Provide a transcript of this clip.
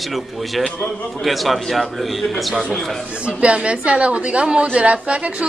Sur le projet pour qu'elle soit viable et qu'elle soit concrète. Super, merci alors Rodrigue. Un mot de la fin, quelque chose.